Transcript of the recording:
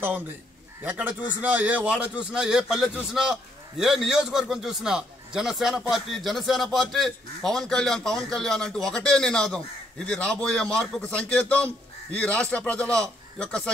ఉంది. ఎక్కడ చూసినా, ఏ వాడ చూసినా, ఏ పల్లె చూసినా, ఏ నియోజకవర్గం చూసినా జనసేన పార్టీ, జనసేన పార్టీ, పవన్ కళ్యాణ్, పవన్ కళ్యాణ్ అంటూ ఒకటే నినాదం. ఇది రాబోయే మార్పుకు సంకేతం, ఈ రాష్ట్ర ప్రజల యొక్క.